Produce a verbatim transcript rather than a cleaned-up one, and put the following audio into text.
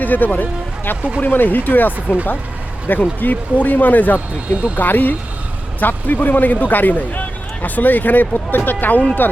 যেতে পারে, এত পরিমাণে হিট হয়ে আছে ফোনটা। দেখুন কি পরিমাণে যাত্রী, কিন্তু গাড়ি যাত্রী পরিমাণে কিন্তু গাড়ি নাই। আসলে এখানে প্রত্যেকটা কাউন্টারে।